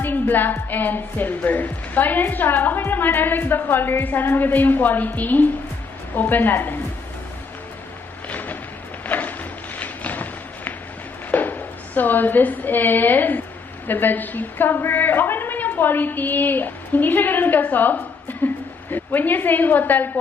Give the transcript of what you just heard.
Black and silver. So, ayan siya. Okay naman. I like the color. Sana maganda yung quality. Open natin. So, this is the bedsheet cover. Okay naman yung quality. Hindi siya ganun ka-soft. When you say hotel